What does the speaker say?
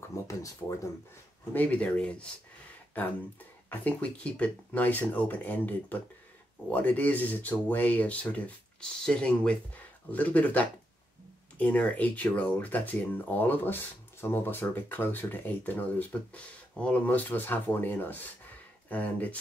Comeuppance for them. Well, maybe there is. I think we keep it nice and open-ended, but what it is, is it's a way of sort of sitting with a little bit of that inner 8-year-old that's in all of us. Some of us are a bit closer to 8 than others, but most of us have one in us. And it's